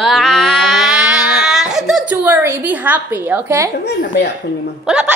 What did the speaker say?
Ah, don't you worry, be happy, okay? Tama na ba ko niyo, ma? Wala pa.